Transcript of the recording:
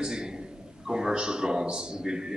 Using commercial drones in